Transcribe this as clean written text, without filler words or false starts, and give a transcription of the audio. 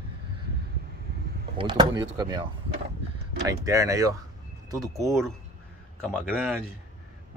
Muito bonito o caminhão. A interna aí, ó, tudo couro, cama grande.